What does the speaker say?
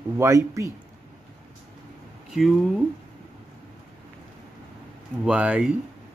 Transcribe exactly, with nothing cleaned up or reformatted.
Y P, Q Y.